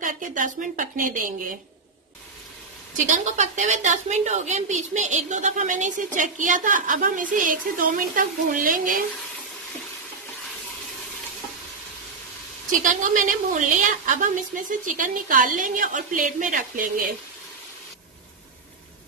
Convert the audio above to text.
करके 10 मिनट पकने देंगे। चिकन को पकते हुए 10 मिनट हो गए। बीच में एक दो दफा मैंने इसे चेक किया था। अब हम इसे 1 से 2 मिनट तक भून लेंगे। चिकन को मैंने भून लिया। अब हम इसमें से चिकन निकाल लेंगे और प्लेट में रख लेंगे।